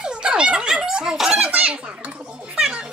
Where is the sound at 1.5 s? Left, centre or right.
Right.